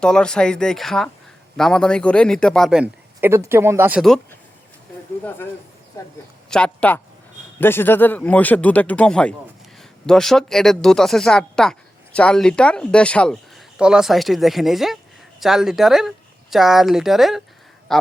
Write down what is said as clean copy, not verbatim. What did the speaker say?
তলার সাইজ দেখা দামাদামি করে নিতে পারবেন। এটা কেমন আছে দুধ? দুধ আছে 4টা। দেশি জাতের মহিষের দুধ একটু কম হয়। দর্শক, এটার দুধ আছে 4টা, 4 লিটার দেশাল। তলার সাইজটি দেখেন, এই যে 4 লিটারের, 4 লিটারের।